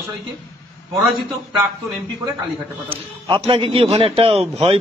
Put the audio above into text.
মহাশয়কে পরাজিত প্রাক্তন এমপি করে কালীঘাটে পাঠাবে। আপনাকে কি ওখানে একটা ভয়?